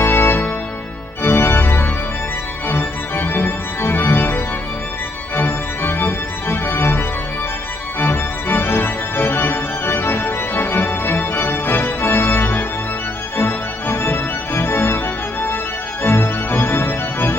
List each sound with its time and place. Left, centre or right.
0.0 s music: left
1.2 s organ: left
16.0 s organ: left